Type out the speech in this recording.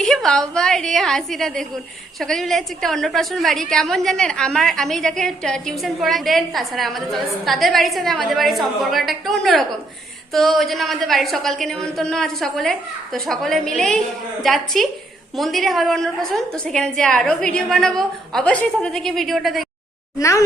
বাবা রে, হাসিটা দেখুন। সকালবেলা যাচ্ছে একটা অন্নপ্রাশন বাড়ি। কেমন জানেন, আমি যাকে টিউশন পড়াই দেন, তাছাড়া আমাদের তাদের বাড়ির সাথে আমাদের বাড়ির সম্পর্কটা একটু অন্যরকম। তো ওই জন্য আমাদের বাড়ির সকালকে নেমন্তন্ন আছে সকলে, তো সকলে মিলেই যাচ্ছি। মন্দিরে হবে অন্নপ্রাশন, তো সেখানে যে আরও ভিডিও বানাবো, অবশ্যই সাথে থেকে ভিডিওটা দেখ নাও।